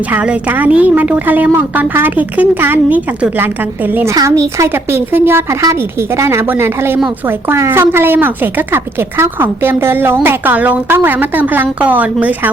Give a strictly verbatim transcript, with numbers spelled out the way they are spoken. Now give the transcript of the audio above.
เช้าเลยจ้านี่มาดูทะเลหมอกตอนพระอาทิตย์ขึ้นกันนี่จากจุดลานกางเต็นท์เลยนะเช้านี้ใครจะปีนขึ้นยอดพระธาตุอีกทีก็ได้นะบนนั้นทะเลหมอกสวยกว่าชมทะเลหมอกเสร็จก็กลับไปเก็บข้าวของเตรียมเดินลง แต่ก่อนลงต้องแวะมาเติมพลังก่อนมื้อเช้า